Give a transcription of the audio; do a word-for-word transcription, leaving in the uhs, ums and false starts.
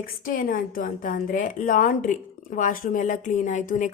Next ಏನಾಯಿತು ಅಂತ ಅಂದರೆ ಲಾಂಡ್ರಿ, ವಾಶ್ರೂಮ್ ಎಲ್ಲ ಕ್ಲೀನ್ ಆಯಿತು. ನೆಕ್ಸ್ಟ್.